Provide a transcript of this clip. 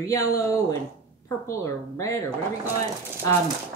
Yellow and purple or red or whatever you call it.